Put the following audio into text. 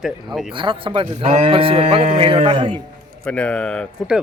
म्हणजे घरात सांभाळते, घरात फरशीवर. बघा तुम्ही ह्याच्यावर टाका की. पण कुठं?